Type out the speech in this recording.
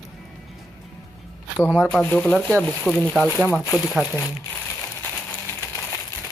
तो हमारे पास दो कलर के, अब इसको भी निकाल के हम आपको दिखाते हैं।